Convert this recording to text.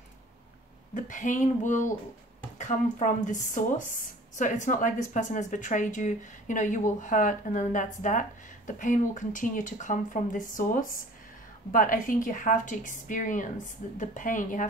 The pain will come from this source. So it's not like this person has betrayed you, you know, you will hurt and then that's that. The pain will continue to come from this source. But I think you have to experience the pain. You have